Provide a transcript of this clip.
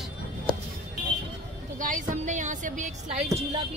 तो गाइस हमने यहाँ से अभी एक स्लाइड झूला भी।